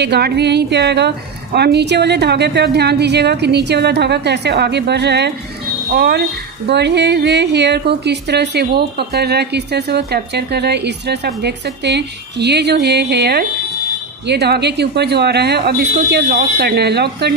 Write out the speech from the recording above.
ये गांठ भी यहीं पे आएगा। और नीचे वाले धागे पे आप ध्यान दीजिएगा कि नीचे वाला धागा कैसे आगे बढ़ रहा है और बढ़े हुए हेयर को किस तरह से वो पकड़ रहा है, किस तरह से वो कैप्चर कर रहा है। इस तरह से आप देख सकते हैं कि ये जो है हेयर, ये धागे के ऊपर जो आ रहा है। अब इसको क्या लॉक करना है, लॉक करने।